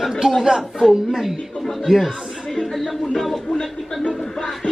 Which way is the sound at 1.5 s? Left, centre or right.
Centre.